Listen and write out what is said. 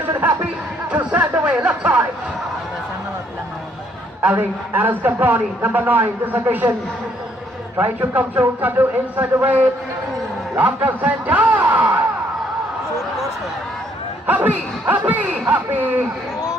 Happy to send away left side. Ali Anas Company, number 9, this occasion. Try to control Tadu inside the way. Left center. Happy, happy, happy.